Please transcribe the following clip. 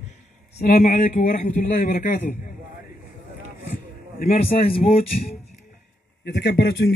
ሰላም አለይኩም ወረሕመቱላሂ ወበረካቱ። የመርሳ ህዝቦች፣ የተከበረችው።